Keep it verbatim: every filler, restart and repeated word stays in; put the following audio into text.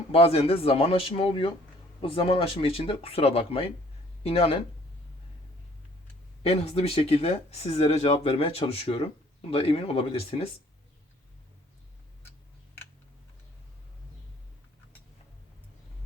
Bazen de zaman aşımı oluyor. O zaman aşımı için de kusura bakmayın. İnanın en hızlı bir şekilde sizlere cevap vermeye çalışıyorum. Bunda emin olabilirsiniz.